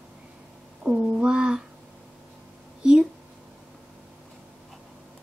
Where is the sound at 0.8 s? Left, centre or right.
Right.